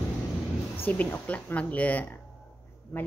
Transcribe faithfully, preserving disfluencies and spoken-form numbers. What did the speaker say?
seven o'clock mag.